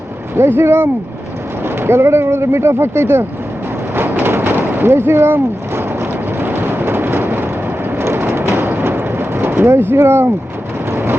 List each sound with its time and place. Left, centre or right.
0.3 s speech: right
3.9 s a sound: right
10.9 s vehicle: right